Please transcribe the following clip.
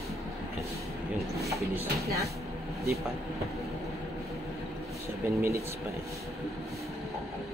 Yun, bilis. Na? Di pa. 7 minutes pa eh.